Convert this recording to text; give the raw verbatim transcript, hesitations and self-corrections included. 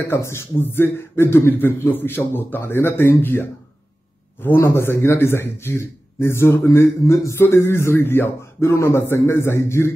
Kamsishbuze be deux mille vingt-neuf inshallah taala ina taingia rona bazangina de za hijiri ne zo ne zo de Israeli yao be rona bazangina za hijiri.